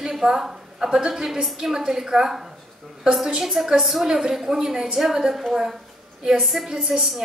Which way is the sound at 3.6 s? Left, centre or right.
Centre.